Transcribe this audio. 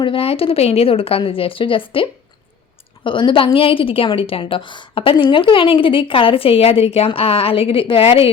മുഴുവനായിട്ടൊന്ന് paint ചെയ്ത് കൊടുക്കാമെന്ന് വിചാരിച്ചു. ജസ്റ്റ് ഒന്ന് ഭംഗിയായിട്ടിരിക്കാൻ വേണ്ടിയിട്ടാണ് കേട്ടോ. അപ്പം നിങ്ങൾക്ക് വേണമെങ്കിൽ ഇത് ഈ കളർ ചെയ്യാതിരിക്കാം, അല്ലെങ്കിൽ വേറെ.